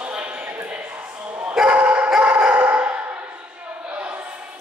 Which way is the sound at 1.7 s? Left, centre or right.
Right.